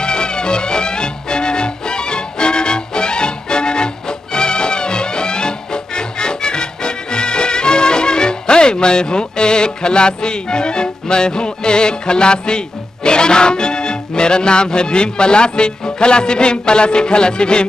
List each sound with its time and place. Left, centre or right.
0.0 s music: left